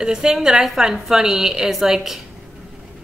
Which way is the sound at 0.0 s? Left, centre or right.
Centre.